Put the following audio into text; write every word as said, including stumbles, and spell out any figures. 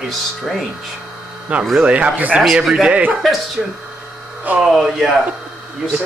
Is strange. Not really. It happens to me every day. Question. Oh yeah. You say.